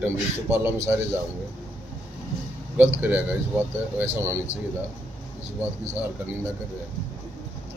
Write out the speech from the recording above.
चौपाला में सारे जाओगे, गलत करेगा इस बात है, ऐसा होना नहीं चाहिए था। इस बात की सहार का निंदा कर रहे हैं।